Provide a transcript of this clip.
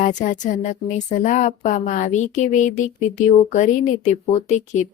રાજા જનકને સલાહ આપવામાં આવી કે વૈદિક વિધિઓ કરીને તે પોતે ખેતી.